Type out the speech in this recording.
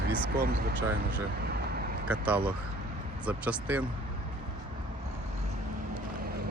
Візком, звичайно же, каталог запчастин.